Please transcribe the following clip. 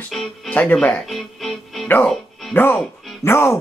Tiger back. No! No! No!